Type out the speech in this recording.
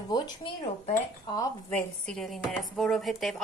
Ոչ մի րոպե ավել, սիրելիներս, որովհետև